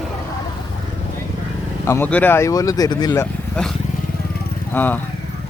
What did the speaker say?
നമുക്കൊരു ആയി പോലും തരുന്നില്ല. ആ.